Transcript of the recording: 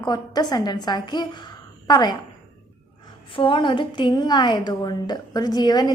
ഒറ്റ സെൻറ്റൻസ് ആക്കി പറയാം. ഫോൺ ഒരു തിങ് ആയതുകൊണ്ട്, ഒരു ജീവൻ.